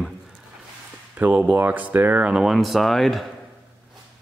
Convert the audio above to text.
Pillow blocks there on the one side.